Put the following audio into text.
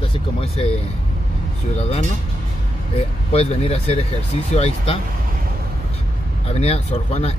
Así como ese ciudadano. Puedes venir a hacer ejercicio, ahí está. Avenida Sor Juana.